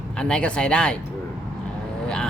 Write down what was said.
อันไหนก็ใส่ได้ เออ เอออ่ะ